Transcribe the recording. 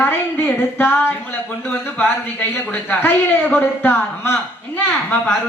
கரைந்து எடுத்தார். சிம்முல கொண்டு வந்து பார்வதி கையில கொடுத்தார். கையிலே கொடுத்தார். அம்மா என்ன? அம்மா பார்வதி.